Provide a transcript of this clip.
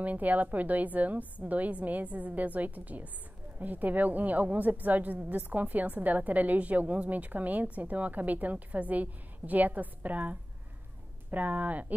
Amamentei ela por 2 anos, 2 meses e 18 dias. A gente teve alguns episódios de desconfiança dela ter alergia a alguns medicamentos, então eu acabei tendo que fazer dietas para